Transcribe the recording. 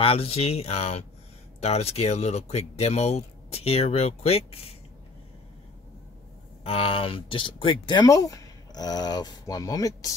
Thought I'd get a little quick demo here real quick. Just a quick demo of one moment.